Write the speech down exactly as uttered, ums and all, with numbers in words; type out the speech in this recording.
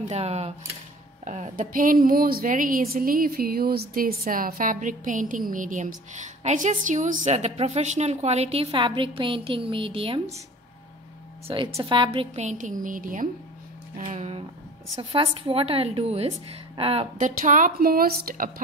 The, uh, the paint moves very easily if you use these uh, fabric painting mediums. I just use uh, the professional quality fabric painting mediums. So it's a fabric painting medium. Uh, so first what I'll do is uh, the topmost